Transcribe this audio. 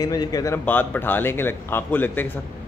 में जो कहते हैं ना बात बैठा लेंगे, आपको लगता है कि सब।